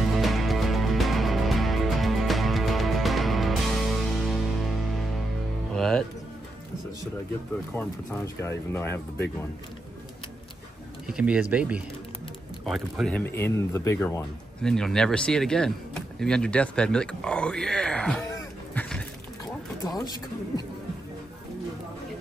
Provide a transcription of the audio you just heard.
What? I said, should I get the corn potage guy even though I have the big one? He can be his baby. Oh, I can put him in the bigger one. And then you'll never see it again. Maybe on your deathbed and be like, oh yeah. Corn potage.